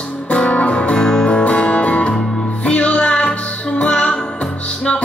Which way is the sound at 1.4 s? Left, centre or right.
Left.